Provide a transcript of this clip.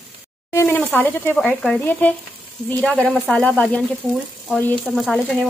मैंने मसाले जो थे वो ऐड कर दिए थे, ज़ीरा, गरम मसाला, बादियान के फूल और ये सब मसाले जो हैं वो।